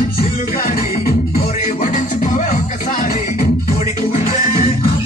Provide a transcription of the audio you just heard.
సిల్లుగారి ఒరే వడించుకోవే ఒక్కసారి కోడి కూతే.